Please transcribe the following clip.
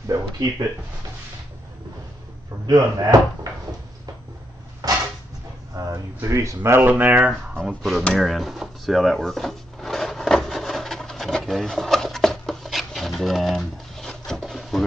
That will keep it from doing that. You put a piece of metal in there. I'm going to put a mirror in, see how that works. Okay, and then we're